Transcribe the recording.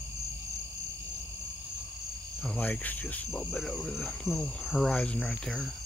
The lake's just a little bit over the little horizon right there.